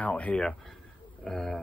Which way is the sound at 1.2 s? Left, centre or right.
Centre.